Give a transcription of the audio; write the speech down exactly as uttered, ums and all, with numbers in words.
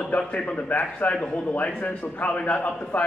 Duct tape on the backside to hold the lights in, so probably not up to five.